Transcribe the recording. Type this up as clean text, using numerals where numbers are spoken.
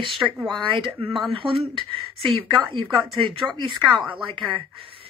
District-wide manhunt. So you've got to drop your scout at like a